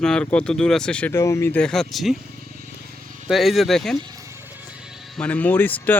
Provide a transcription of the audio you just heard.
আপনার কত দূর আছে সেটাও আমি দেখাচ্ছি। তা এই যে দেখেন, মানে মরিচটা।